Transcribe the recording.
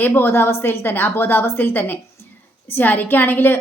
ബോധാവസ്ഥയിൽ തന്നെ, അബോധാവസ്ഥയിൽ തന്നെ. ശാരിക്കാണെങ്കിൽ.